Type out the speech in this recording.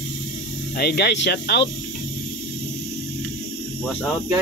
Ay guys, shout out. Was out guys.